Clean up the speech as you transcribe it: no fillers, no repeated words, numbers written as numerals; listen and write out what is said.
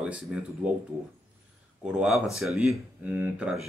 Falecimento do autor. Coroava-se ali um trajeto.